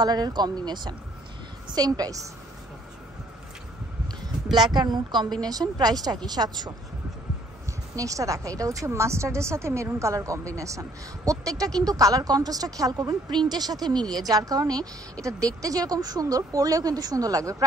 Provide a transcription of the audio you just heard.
কালারের combination, same price. Black আর nude combination, প্রাইসটা কি 700। নেক্সটটা দেখা, এটা হচ্ছে মাস্টার্ডের সাথে maroon colour combination. প্রত্যেকটা কিন্তু কালার কন্ট্রাস্টটা খেয়াল করবেন প্রিন্টের সাথে মিলিয়ে, যার কারণে এটা দেখতে যেরকম সুন্দর পরলেও কিন্তু সুন্দর লাগবে।